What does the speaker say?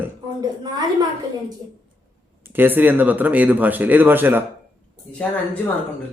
ഉണ്ട്. 4 മാർക്കല്ലേ എനിക്ക്. കേസരി എന്ന പത്രം ഏത് ഭാഷയിൽ? ഏത് ഭാഷയിലാ? നിഷാൻ 5 മാർക്കുണ്ടല്ലോ.